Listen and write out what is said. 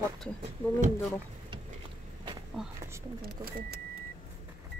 같아. 너무 힘들어. 아, 시동 좀 끄고.